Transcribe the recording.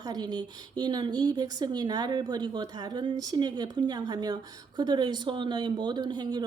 하리니 이는 이 백성이 나를 버리고 다른 신에게 분향하며 그들의 손의 모든 행위로.